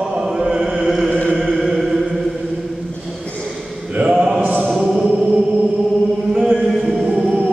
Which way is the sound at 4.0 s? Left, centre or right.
Centre.